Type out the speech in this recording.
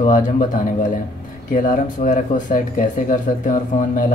तो आज हम बताने वाले हैं कि अलार्म्स वगैरह को सेट कैसे कर सकते हैं और फ़ोन में।